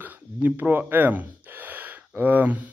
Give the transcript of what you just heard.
Дніпро М.